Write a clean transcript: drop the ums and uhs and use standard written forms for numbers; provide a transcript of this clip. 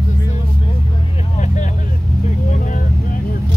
Be a little busy right now, so I'll just take my there.